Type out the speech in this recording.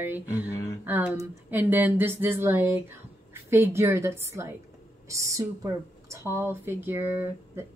And then this like figure that's like super tall figure that